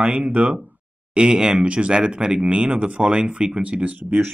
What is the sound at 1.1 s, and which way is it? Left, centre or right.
Speech, centre.